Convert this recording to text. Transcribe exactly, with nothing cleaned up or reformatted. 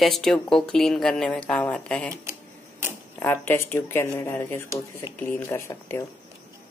Test tube को clean करने में काम आता है। आप टेस्ट ट्यूब के अंदर डाल के इसको कैसे क्लीन कर सकते हो।